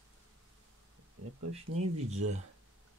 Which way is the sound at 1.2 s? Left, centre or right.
Right.